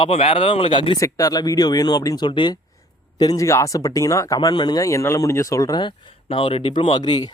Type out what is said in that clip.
அப்போ வேறு ஏதாவது உங்களுக்கு அக்ரி செக்டாரில் வீடியோ வேணும் அப்படின்னு சொல்லிட்டு தெரிஞ்சுக்க ஆசைப்பட்டீங்கன்னா கமெண்ட் பண்ணுங்கள். என்னால் முடிஞ்ச சொல்கிறேன். நான் ஒரு டிப்ளமோ அக்ரி.